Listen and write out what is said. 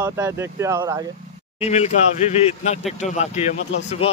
होता है देखते हैं। और आगे नहीं मिल का अभी भी इतना ट्रैक्टर बाकी है, मतलब सुबह।